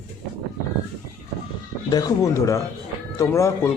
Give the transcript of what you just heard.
দেখো বন্ধুরা, তোমরা।